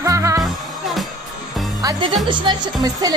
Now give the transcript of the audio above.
Atletin dışına çıkmış Selim.